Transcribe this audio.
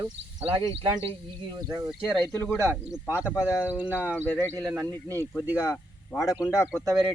అలాగే ఇట్లాంటి ఈ వచ్చే రైతులు కూడా ఈ పాత ఉన్న వెరైటీలను అన్నింటినీ కొద్దిగా వాడకుండా కొత్త వెరైటీ.